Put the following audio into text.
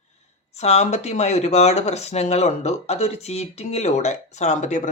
സാമ്പത്തികമായി ഒരുപാട് പ്രശ്നങ്ങളുണ്ട്. അതൊരു ചീറ്റിങ്ങിലൂടെ സാമ്പത്തിക.